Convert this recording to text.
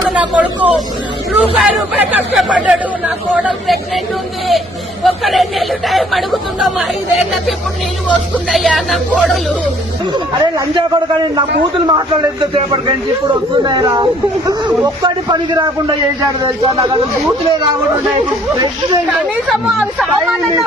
నా కొడుకు రూపాయి రూపాయి కష్టపడ్డాడు. నా కోడలు ప్రెగ్నెంట్ ఉంది. ఒక్క 2 నెలలు టైం అడుగుతున్నాం. 5 ఏళ్ళకి ఇప్పుడు నీళ్ళు వస్తుందయ్యా నా కోడలు. అరే లంజా కొడుకు, నా బూతులు మాట్లాడలేదు సేపటి నుంచి ఇప్పుడు వస్తున్నాయిరా. ఒక్కటి పనికి రాకుండా చేశాడు తెలుసా? నాకు అసలు బూతులే రాకుండా ఉన్నాయి. ఇప్పుడు ప్రెసిడెంట్ కనీసం అవి సామాన్యంగా.